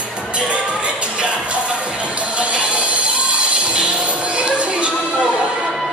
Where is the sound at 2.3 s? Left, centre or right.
Right.